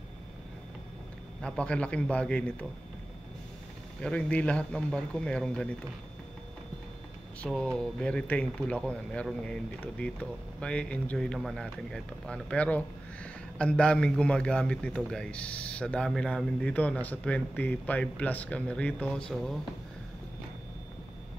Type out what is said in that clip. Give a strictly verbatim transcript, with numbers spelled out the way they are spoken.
Napakalaking bagay nito. Pero hindi lahat ng barko merong ganito. So, very thankful ako na meron ngayon dito dito. May enjoy naman natin kahit paano. Pero, ang daming gumagamit nito, guys. Sa dami namin dito, nasa twenty-five plus kami rito. So,